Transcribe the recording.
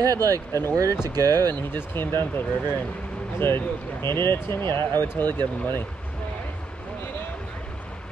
Had like an order to go, and he just came down to the river and so handed it to me. I would totally give him money.